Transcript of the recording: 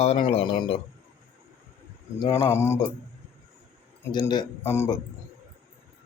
സാധനങ്ങളാണ് കണ്ടോ. ഇതാണ് അമ്പ്, ഇതിന്റെ അമ്പ്.